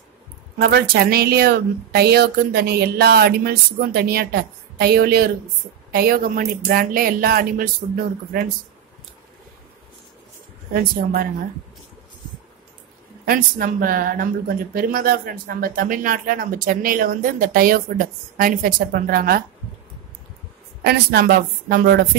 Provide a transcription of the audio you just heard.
அப்புறம் சென்னையிலேயே டையோக்குன்னு தனியாக எல்லா அனிமல்ஸுக்கும் தனியாக டையோலேயே இருக்கு. டையோ கம்பெனி பிராண்ட்லேயே எல்லா அனிமல்ஸ் ஃபுட்டும் இருக்குது ஃப்ரெண்ட்ஸ். ஃப்ரெண்ட்ஸ் இங்கே பாருங்கள் ஃப்ரெண்ட்ஸ், நம்மளுக்கு கொஞ்சம் பெருமை தான் ஃப்ரெண்ட்ஸ். நம்ம தமிழ்நாட்டில் நம்ம சென்னையில் வந்து இந்த டையோ ஃபுட்டு மேனுஃபேக்சர் பண்ணுறாங்க ஃப்ரெண்ட்ஸ். நம்மளோட.